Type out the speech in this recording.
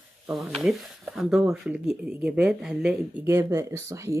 طبعا متر. هندور في الإجابات هنلاقي الإجابة الصحيحة.